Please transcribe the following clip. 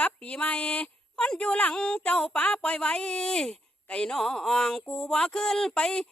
กับปีใหม่ คนอยู่หลังเจ้าป่าปล่อยไว้ ไก่น้องกูบ่ขึ้นไป